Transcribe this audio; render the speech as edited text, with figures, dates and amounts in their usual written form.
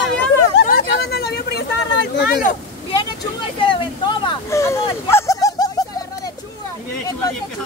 No, yo no lo vio porque estaba agarrado el palo. Viene Chuga y se aventó, va. Ah, no, el diablo se aventó y se agarró de Chuga. Entonces